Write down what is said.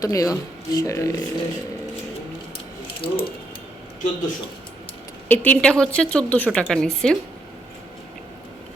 নিল? 1400। এই তিনটা হচ্ছে 1400 টাকা নিছে।